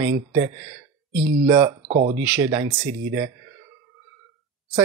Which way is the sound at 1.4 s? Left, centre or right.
Centre.